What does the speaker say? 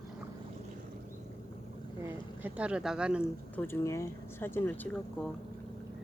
네, 배 타러 나가는 도중에 사진을 찍었고.